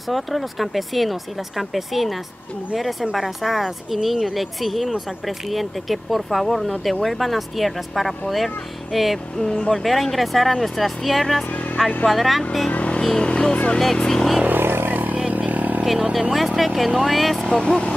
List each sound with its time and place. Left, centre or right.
0.1 s speech: centre
9.4 s speech: centre
9.7 s speech: centre
12.7 s vehicle: left
13.0 s speech: centre
14.4 s a sound: right
15.3 s vehicle: right
16.1 s speech: centre
17.5 s speech: centre